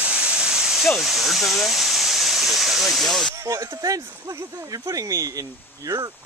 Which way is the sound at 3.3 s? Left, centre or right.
Right.